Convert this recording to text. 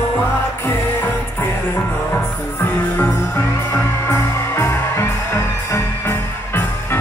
I can't get enough of you.